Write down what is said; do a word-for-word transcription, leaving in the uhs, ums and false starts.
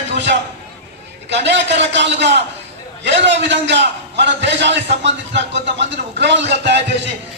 చూశాం. ఇక అనేక రకాలుగా ఏదో విధంగా మన దేశానికి సంబంధించిన కొంతమందిని ఉగ్రవాదులుగా తయారు చేసి.